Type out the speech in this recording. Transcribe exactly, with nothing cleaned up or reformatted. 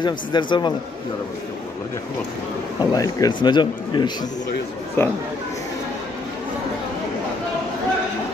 Hocam sizleri sormalı. Yaramaz yok vallahi ne yapalım. Allah iyilik versin hocam. Görüşürüz. Sağ olun.